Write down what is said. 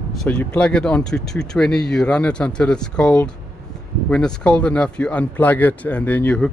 So you plug it onto 220, you run it until it's cold. When it's cold enough, you unplug it and then you hook